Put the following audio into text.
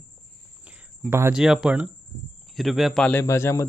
भाजी आपण हिरव्या पालेभाज्यामध्ये.